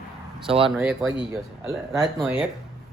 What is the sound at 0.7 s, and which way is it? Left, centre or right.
A man's voice, centre.